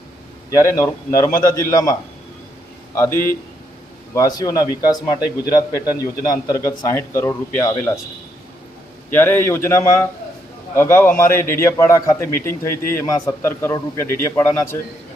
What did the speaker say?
ત્યારે નર્મદા જિલ્લામાં આદિવાસીઓના વિકાસ માટે ગુજરાત પેટર્ન યોજના અંતર્ગત 60 કરોડ રૂપિયા આવેલા છે. ત્યારે એ યોજનામાં અગાઉ અમારે ડેડિયાપાડા ખાતે મિટિંગ થઈ હતી, એમાં 17 કરોડ રૂપિયા ડેડિયાપાડાના છે.